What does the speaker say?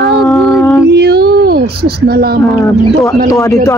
Sus na lamang. Tuwa dito.